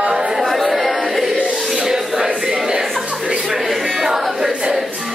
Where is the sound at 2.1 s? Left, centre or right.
Right.